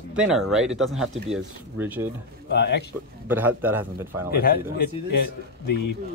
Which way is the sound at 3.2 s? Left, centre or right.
Centre.